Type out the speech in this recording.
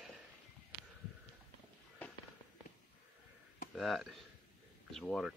That is water.